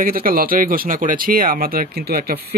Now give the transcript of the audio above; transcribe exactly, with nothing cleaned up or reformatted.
কিন্তু একটা লটারি ঘোষণা করেছি, আমাদের কিন্তু একটা।